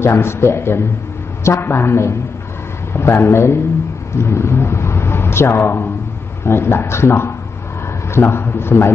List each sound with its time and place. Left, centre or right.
0.0 s a man's voice: left